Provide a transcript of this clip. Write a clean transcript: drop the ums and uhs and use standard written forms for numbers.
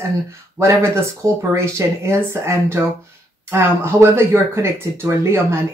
And whatever this corporation is, and however you're connected to a Leo man.